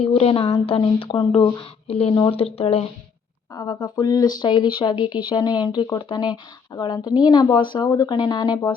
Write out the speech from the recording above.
ಇವರೇನಾ ಅಂತ ನಿಂತ್ಕೊಂಡು ಇಲ್ಲಿ ನೋಡ್ತಿರ್ತಾಳೆ. ಆವಾಗ ಫುಲ್ ಸ್ಟೈಲಿಶ್ ಆಗಿ ಕಿಶನ್ ಎಂಟ್ರಿ ಕೊಡ್ತಾನೆ. ಅವಳಂತ, ನೀನಾ ಬಾಸ್? ಹೌದು ಕಣೆ, ನಾನೇ ಬಾಸ್.